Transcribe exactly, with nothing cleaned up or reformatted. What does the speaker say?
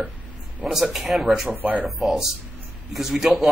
We want to set can retrofire to false because we don't want